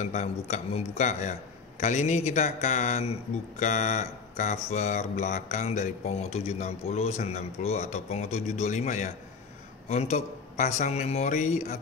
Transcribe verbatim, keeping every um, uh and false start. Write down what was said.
Tentang buka membuka ya. Kali ini kita akan buka cover belakang dari Pongo tujuh enam puluh, sembilan puluh atau Pongo tujuh dua lima ya. Untuk pasang memori.